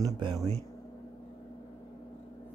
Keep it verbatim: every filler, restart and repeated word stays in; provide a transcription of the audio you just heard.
Bowie.